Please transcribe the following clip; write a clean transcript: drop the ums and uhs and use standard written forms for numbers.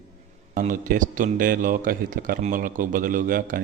తాను చేస్తుండే లోకహిత కర్మలకు బదులుగా.